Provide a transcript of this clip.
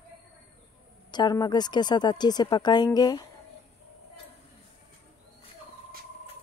चार मगज़ के साथ अच्छे से पकाएंगे।